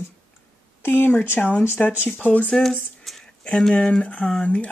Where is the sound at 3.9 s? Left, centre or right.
Left.